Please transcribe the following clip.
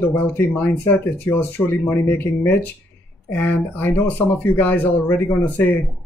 The Wealthy Mindset. It's yours truly, Money Making Mitch. And I know some of you guys are already going to say,